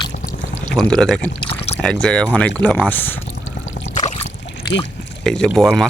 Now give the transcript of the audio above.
বন্ধুরা দেখেন এক জায়গায় অনেকগুলো মাছ, এই যে বোয়াল মাছ।